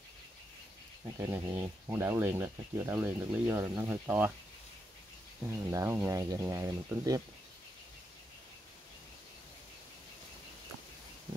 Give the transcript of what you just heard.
Cái cây này thì không đảo liền được, chưa đảo liền được, lý do là nó hơi to. Đảo ngày gần ngày mình tính tiếp.